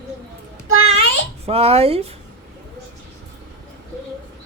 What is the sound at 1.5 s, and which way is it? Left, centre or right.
Speech, right.